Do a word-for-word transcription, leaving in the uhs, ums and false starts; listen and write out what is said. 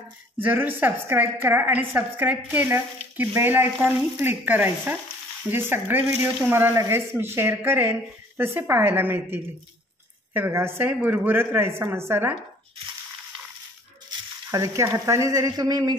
जरूर सबस्क्राईब करा आणि सबस्क्राईब केलं की बेल आयकॉनही क्लिक करायचा, म्हणजे सगळे व्हिडिओ तुम्हाला लगेच मी शेअर करेन तसे पाहायला मिळतील. हे बघा, असं हे भुरभुरत राहायचा मसाला. हलक्या हाताने जरी तुम्ही मिक्स.